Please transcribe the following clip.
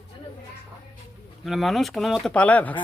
মানে মানুষ কোনো মতে পালায় ভাগছে।